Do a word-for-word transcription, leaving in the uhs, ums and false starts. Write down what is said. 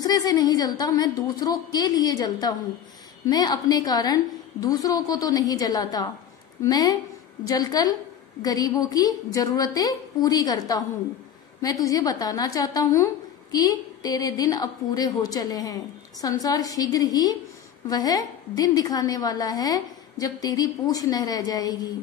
दूसरे से नहीं जलता, मैं दूसरों के लिए जलता हूँ। मैं अपने कारण दूसरों को तो नहीं जलाता, मैं जलकर गरीबों की जरूरतें पूरी करता हूँ। मैं तुझे बताना चाहता हूँ कि तेरे दिन अब पूरे हो चले हैं। संसार शीघ्र ही वह दिन दिखाने वाला है जब तेरी पूछ न रह जाएगी।